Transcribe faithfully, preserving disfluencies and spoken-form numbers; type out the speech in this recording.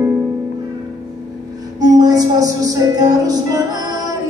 Mais fácil secar os mares.